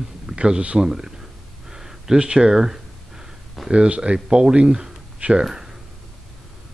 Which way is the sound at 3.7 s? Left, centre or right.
Right.